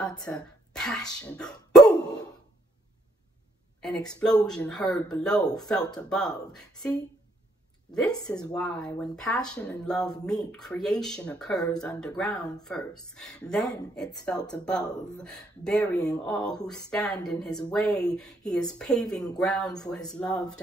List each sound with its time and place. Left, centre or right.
0.3 s speech: centre
3.8 s speech: centre
8.5 s speech: centre